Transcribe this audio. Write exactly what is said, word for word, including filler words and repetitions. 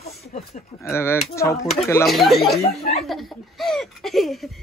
एक छः फुट के लंबी दीदी।